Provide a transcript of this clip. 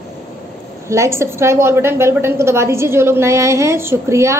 Like, subscribe, all button, bell button को दबा दीजिए जो लोग नए आए हैं। शुक्रिया।